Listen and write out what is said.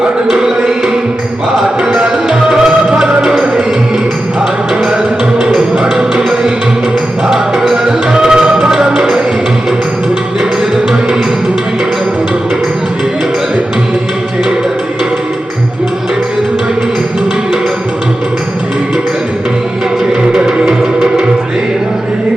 అడుగులై పాటలల్లో పదములై, ఆటలల్లో అడుగులై పాటలల్లో పదములై, గుండె చెరువై కుమిలినప్పుడు చేయి కలిపి చేరదీసి, గుండె చెరువై కుమిలినప్పుడు చేయి కలిపి చేరదీసి, స్నేహమే.